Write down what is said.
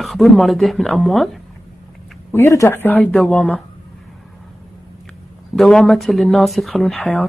يأخذون ما لديه من أموال، ويرجع في هاي الدوامة، دوامة اللي الناس يدخلون حياته.